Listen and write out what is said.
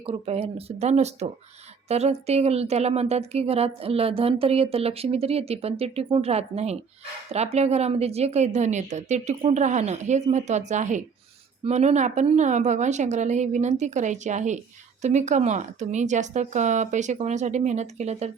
रुपयासुद्धा नसतो. तर ते त्याला म्हणतात की घरात धन तर येतं, लक्ष्मी तर येते, पण ते टिकून राहत नाही. तर आपल्या घरामध्ये जे काही धन येतं ते टिकून राहणं हेच महत्त्वाचं आहे. म्हणून आपण भगवान शंकराला ही विनंती करायची आहे, तुम्ही कमवा, तुम्ही जास्त पैसे कमवण्यासाठी मेहनत केलं तर.